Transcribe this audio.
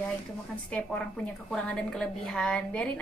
Ya itu makan setiap orang punya kekurangan dan kelebihan, biarin.